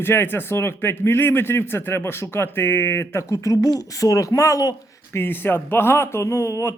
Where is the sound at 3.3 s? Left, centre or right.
Left.